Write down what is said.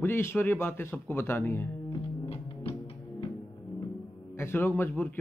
मुझे ईश्वरीय बातें सबको बतानी है। ऐसे लोग मजबूर क्यों?